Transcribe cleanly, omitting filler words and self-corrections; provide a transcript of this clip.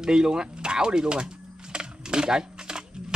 Đi luôn á, đảo đi luôn rồi. Đi chạy.